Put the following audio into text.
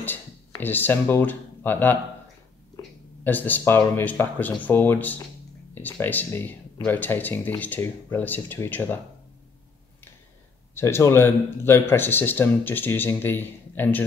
It is assembled like that. As the spiral moves backwards and forwards, it's basically rotating these two relative to each other. So it's all a low pressure system, just using the engine.